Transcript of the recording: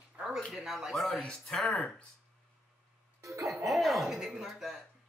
I really did not like What are these terms? Come on. I don't even think we learned that.